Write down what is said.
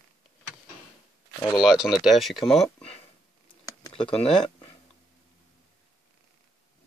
All the lights on the dash should come up. Click on that.